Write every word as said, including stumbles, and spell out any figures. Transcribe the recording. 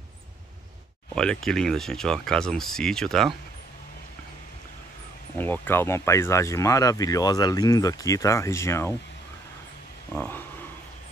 Olha que linda, gente, ó, casa no sítio, tá? Um local, uma paisagem maravilhosa, lindo aqui, tá? Região. Ó.